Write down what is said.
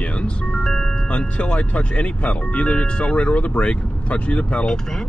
Begins until I touch any pedal, either the accelerator or the brake, touch either pedal.